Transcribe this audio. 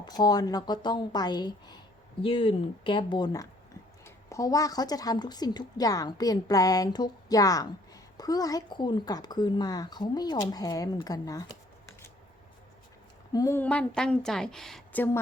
พรแล้วก็ต้องไป ยื่นแก้บนอะ เพราะว่าเขาจะทำทุกสิ่งทุกอย่างเปลี่ยนแปลงทุกอย่าง เพื่อให้คุณกลับคืนมาเขาไม่ยอมแพ้เหมือนกันนะ มุ่งมั่นตั้งใจจะมา